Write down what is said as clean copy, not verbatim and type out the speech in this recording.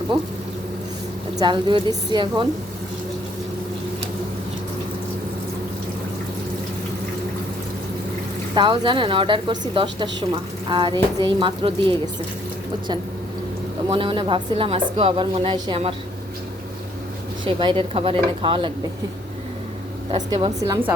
চাল দিয়ে দিচ্ছি এখন। তাও জানেন অর্ডার করছি 10টার সময়, আর এই যে এই মাত্র দিয়ে গেছে, বুঝছেন? তো মনে মনে ভাবছিলাম আজকেও আবার মনে হয় সে আমার সে বাইরের খাবার এনে খাওয়া লাগবে। তো আজকে ভাবছিলাম।